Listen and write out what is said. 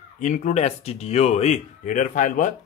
Include एसटिडिओ है, header file भयो।